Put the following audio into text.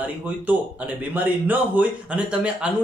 હોય તો, અને બીમારી ન હોય અને તમે આનું